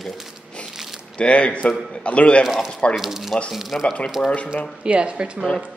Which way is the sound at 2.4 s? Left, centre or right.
Centre.